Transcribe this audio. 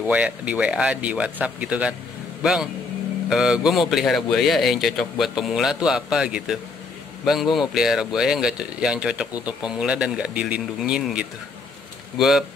WA, di WhatsApp gitu kan. Bang, gue mau pelihara buaya yang cocok buat pemula tuh apa gitu. Bang, gue mau pelihara buaya yang cocok untuk pemula dan gak dilindungin gitu. Gue